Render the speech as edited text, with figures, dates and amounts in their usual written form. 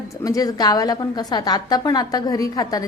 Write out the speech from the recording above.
म्हणजे गावाला पण कसं आता आता पण आता घरी खाताना.